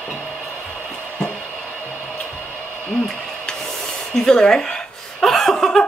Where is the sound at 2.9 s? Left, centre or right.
Centre.